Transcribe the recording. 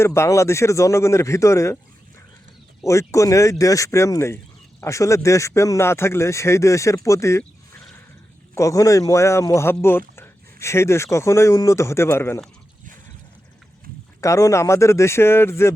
বাংলাদেশের জনগণের ভিতরে ঐক্য নেই, দেশপ্রেম নেই। আসলে দেশপ্রেম না থাকলে সেই দেশের প্রতি কখনোই ময়া মহাব্বত, সেই দেশ কখনোই উন্নত হতে পারবে না। কারণ আমাদের দেশের যে